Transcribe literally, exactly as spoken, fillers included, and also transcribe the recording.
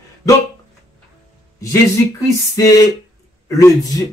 Donc, Jésus-Christ, c'est le Dieu.